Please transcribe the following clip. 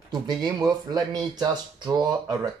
To begin with, let me just draw a